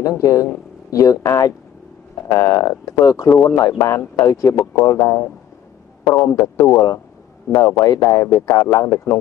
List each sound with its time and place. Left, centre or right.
0.0 s speech: left
6.3 s speech: left
6.6 s speech: left
7.5 s speech: left